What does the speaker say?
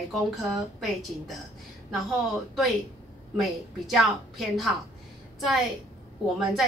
工科背景的，然后对美比较偏好，在我们在。